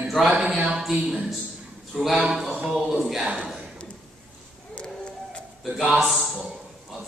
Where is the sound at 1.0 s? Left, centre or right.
Centre.